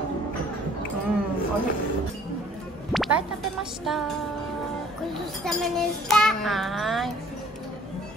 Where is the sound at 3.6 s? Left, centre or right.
Centre.